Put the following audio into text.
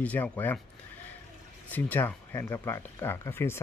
Video của em. Xin chào, hẹn gặp lại tất cả các phiên sau.